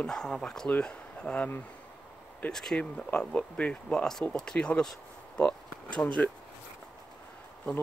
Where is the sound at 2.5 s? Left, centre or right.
Centre.